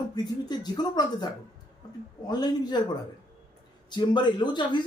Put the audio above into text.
পৃথিবীতে যে কোনো প্রান্তে থাকুন, আপনি অনলাইনে বিচার করাবেন। চেম্বারে এলেও যা ফিজ।